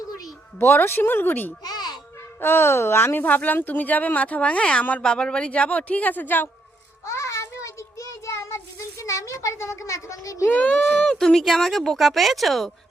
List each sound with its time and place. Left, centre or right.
0.6 s speech: left
1.6 s music: left
2.4 s speech: left
7.0 s child singing: left
10.5 s speech: centre